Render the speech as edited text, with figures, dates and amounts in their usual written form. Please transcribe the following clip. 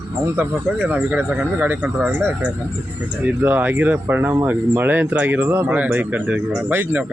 ಅವ್ನು ತಪ್ಸೋಕೆ ನಾವು ಈ ಕಡೆ ತಗೊಂಡ್ವಿ, ಗಾಡಿ ಕಂಟ್ರೋಲ್ ಆಗಲ್ಲ, ಈ ಕಡೆ ಬಂದು. ಇದು ಆಗಿರೋ ಪರಿಣಾಮ ಮಳೆ ಯಂತ್ರ ಆಗಿರೋದು ಅಥವಾ ಬೈಕ್ ಅಡ್ಡ ಆಗಿರೋದು? ಬೈಕ್.